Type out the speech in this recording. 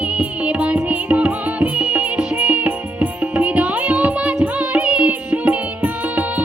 বাজে মহাবিশ্বে, হৃদয় মাঝারে শুনি।